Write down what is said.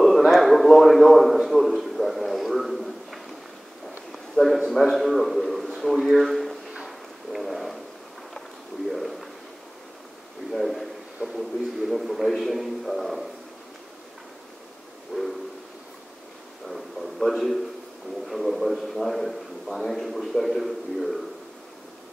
Other than that, we're blowing and going in our school district right now. We're in the second semester of the school year, and we have a couple of pieces of information. Our budget, we won't talk about budget tonight, but from a financial perspective, we are